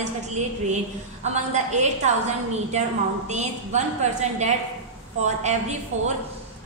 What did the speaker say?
Facilitate rain among the 8,000 meter mountains, one person dead for every four.